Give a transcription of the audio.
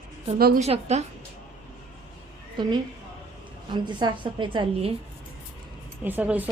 तर बघू शकता तुम्ही, आमची साफसफाई चालली आहे. हे सगळे.